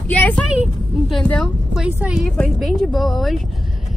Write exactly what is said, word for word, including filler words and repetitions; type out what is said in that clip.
E é isso aí, entendeu? Foi isso aí, foi bem de boa hoje.